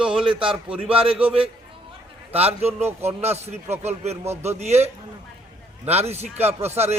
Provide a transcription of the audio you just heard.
হলে তার পরিবার এগোবে। তার জন্য কন্যাশ্রী প্রকল্পের মধ্য দিয়ে নারী শিক্ষা প্রসারে।